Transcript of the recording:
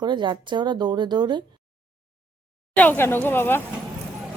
করে যাচ্ছে ওরা দৌড়ে দৌড়ে। যাও কেন গো বাবা?